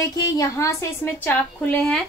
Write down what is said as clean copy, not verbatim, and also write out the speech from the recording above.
देखिए यहाँ से इसमें चाक खुले हैं।